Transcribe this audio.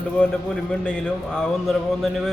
2 പവന്റെ പൊലിമ ഉണ്ടെങ്കിലും ആ 1.5 പവൻ തന്നെ.